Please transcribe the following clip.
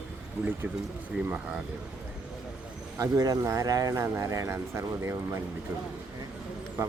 വിളിച്ചതും ശ്രീ മഹാദേവൻ. അതുവരെ നാരായണ നാരായണ സർവ്വദേവന്മാരും വിളിച്ചുകൊണ്ടിരുന്നു. അപ്പം.